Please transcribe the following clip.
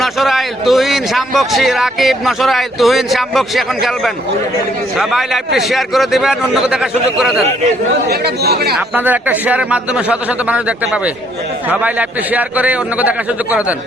নসরাইল তুহিন শামবক্সি, রাকিব নসরাইল তুহিন শামবক্সি এখন খেলবেন। সবাই লাইভটি শেয়ার করে দিবেন, অন্যকে দেখার সুযোগ করে দেন। আপনাদের একটা শেয়ারের মাধ্যমে শত শত মানুষ দেখতে পাবে। সবাই লাইভটি শেয়ার করে অন্যকে দেখার সুযোগ করে দেন।